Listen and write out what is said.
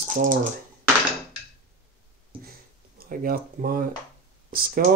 Star. I got my SCAR.